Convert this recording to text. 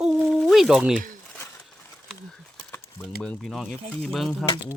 อุ้ย ดอกนี่ เบิ่งเบิ่งพี่น้องเอฟซี เบิ่งครับ อุ